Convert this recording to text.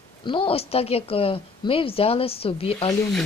Ну, ось так як ми взяли собі алюміній.